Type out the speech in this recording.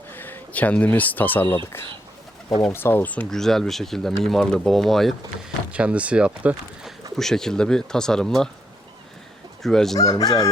Kendimiz tasarladık. Babam sağ olsun güzel bir şekilde mimarlığı babama ait kendisi yaptı. Bu şekilde bir tasarımla güvercinlerimize ev